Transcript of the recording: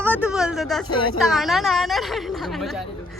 तू बोलतो तसं टाणा नाणा.